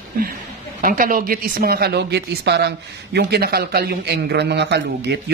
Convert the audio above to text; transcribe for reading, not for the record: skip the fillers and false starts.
Ang kalugit is, mga kalugit, is parang yung kinakalkal yung ingrown, mga kalugit.